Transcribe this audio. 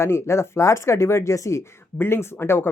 కానీ లేదా ఫ్లాట్స్గా డివైడ్ చేసి బిల్డింగ్స్ అంటే ఒక